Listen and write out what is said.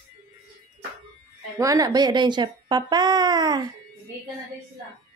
Mo anak baya dayon siya, Papa. Hindi ka na din sila.